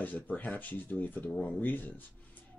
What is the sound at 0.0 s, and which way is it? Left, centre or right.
Speech, left.